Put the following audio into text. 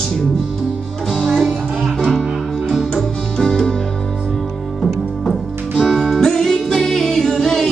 Two. Make me an